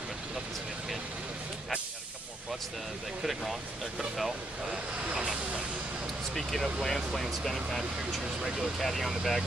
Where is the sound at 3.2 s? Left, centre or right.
Centre.